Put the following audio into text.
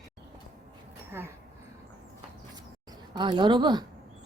아, 여러분.